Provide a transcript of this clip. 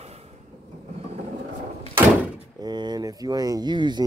And if you ain't using